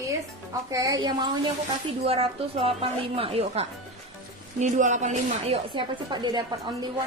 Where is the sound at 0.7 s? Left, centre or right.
Centre.